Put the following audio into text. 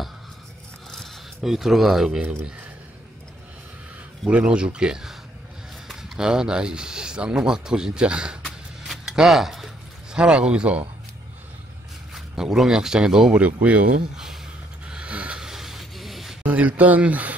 여기 들어가, 여기. 물에 넣어줄게. 아, 나 이 쌍놈아토 진짜. 가! 살아, 거기서. 우렁양식장에 넣어버렸고요. 일단.